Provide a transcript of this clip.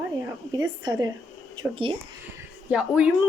Var ya, bir de sarı. Çok iyi. Ya uyumlu.